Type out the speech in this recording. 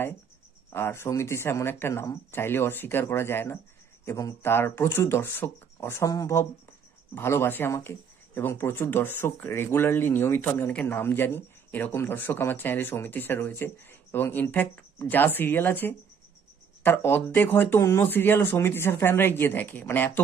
আর সৌমিতৃষা এমন একটা নাম চাইলে অস্বীকার করা যায় না, এবং তার প্রচুর দর্শক অসম্ভব ভালোবাসে আমাকে, এবং প্রচুর দর্শক রেগুলারলি নিয়মিত, আমি অনেকের নাম জানি, এরকম দর্শক আমার চ্যানেলে সৌমিতৃষা রয়েছে। এবং ইনফ্যাক্ট যা সিরিয়াল আছে তার অর্ধেক হয়তো অন্য সিরিয়ালও সৌমিতৃষার ফ্যানরাই গিয়ে দেখে, মানে এত।